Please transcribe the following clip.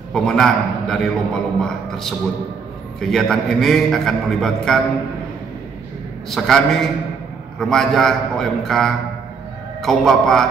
Pemenang dari lomba-lomba tersebut. Kegiatan ini akan melibatkan Sekami, remaja, OMK, kaum bapa,